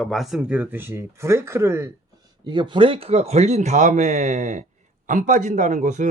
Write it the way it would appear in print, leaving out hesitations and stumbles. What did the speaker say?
말씀드렸듯이 브레이크를, 이게 브레이크가 걸린 다음에 안 빠진다는 것은.